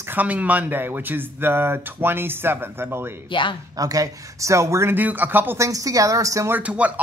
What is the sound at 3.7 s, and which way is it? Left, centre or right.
Speech, right.